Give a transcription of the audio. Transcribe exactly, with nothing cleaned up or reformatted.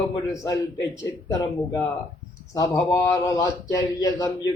సల్పె చిత్రముగా సభవారలాశ్చర్య సంయుక్త.